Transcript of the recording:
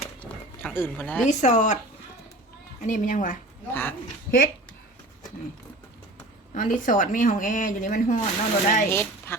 ทางอื่นพุ่นแล้ว รีสอร์ท อันนี้มันยังวะ ผัก เฮ็ด นี่นอนรีสอร์ทมีห้องแอร์อยู่นี่มันฮ้อนนอนบ่ได้ เฮ็ดผัก